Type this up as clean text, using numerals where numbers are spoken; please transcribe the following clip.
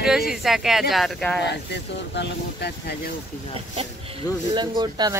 शीशा के 1000 का है। चोर का लंगोटा छा जाओ। लंगोटा ना।